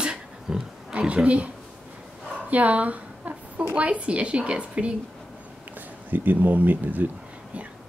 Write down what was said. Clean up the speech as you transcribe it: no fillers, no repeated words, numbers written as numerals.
Actually, yeah, food wise he actually gets pretty. He eat more meat, is it? Yeah.